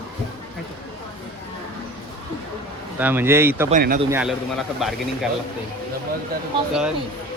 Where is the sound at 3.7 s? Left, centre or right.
Right.